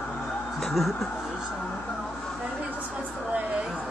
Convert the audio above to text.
Maybe he just wants to lay eggs.